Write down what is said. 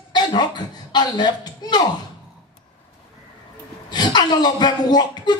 Enoch, and left Noah. And all of them walked with